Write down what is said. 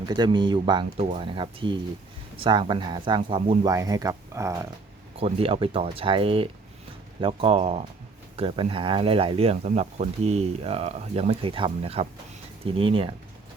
ก็จะมีอยู่บางตัวนะครับที่สร้างปัญหาสร้างความวุ่นวายให้กับ คนที่เอาไปต่อใช้ แล้วก็เกิดปัญหาหลาย ๆ เรื่องสำหรับคนที่ ยังไม่เคยทำนะครับ ทีนี้เนี่ย